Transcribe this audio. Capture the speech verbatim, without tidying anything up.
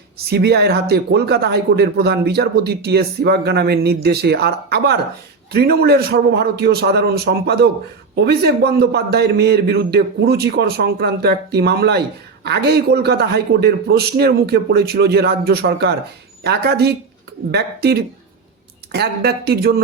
সিবিআইয়ের হাতে কলকাতা হাইকোর্টের প্রধান বিচারপতি টি এস শিবজ্ঞানমের নির্দেশে। আর আবার তৃণমূলের সর্বভারতীয় সাধারণ সম্পাদক অভিষেক বন্দ্যোপাধ্যায়ের মেয়ের বিরুদ্ধে কুরুচিকর সংক্রান্ত একটি মামলায় আগেই কলকাতা হাইকোর্টের প্রশ্নের মুখে পড়েছিল যে রাজ্য সরকার একাধিক ব্যক্তির এক ব্যক্তির জন্য।